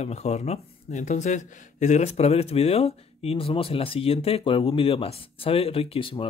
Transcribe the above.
Mejor, ¿no? Entonces, gracias por ver este video y nos vemos en la siguiente con algún video más. Sabe riquísimo.